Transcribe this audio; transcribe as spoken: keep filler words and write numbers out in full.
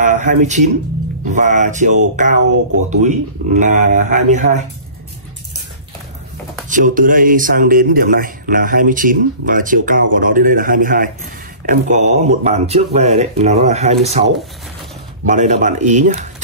hai mươi chín và chiều cao của túi là hai mươi hai. Chiều từ đây sang đến điểm này là hai mươi chín và chiều cao của nó đến đây là hai mươi hai. Em có một bản trước về đấy là nó là hai mươi sáu. Bản đây là bản Ý nhá.